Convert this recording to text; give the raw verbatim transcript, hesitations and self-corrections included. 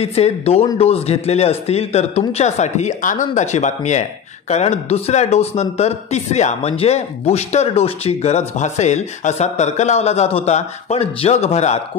चे दोन डोस घेतलेले असतील तर तुमच्यासाठी आनंदाची बातमी आहे, कारण दुसऱ्या डोस नंतर तिसऱ्या म्हणजे बूस्टर डोसची गरज भासेल असा तर्क लावला जात होता. पण जगभरात.